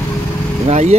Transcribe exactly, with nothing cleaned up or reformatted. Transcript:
Dengan air.